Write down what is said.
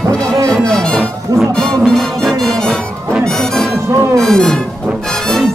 Mangabeira, os aplausos, Mangabeira, a esta show.